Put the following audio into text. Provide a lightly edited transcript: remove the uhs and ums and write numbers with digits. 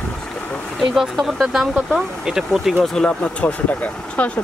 এই গজ কাপড়টার দাম কত? এটা প্রতি গজ হলো আপনার 600 টাকা। 600।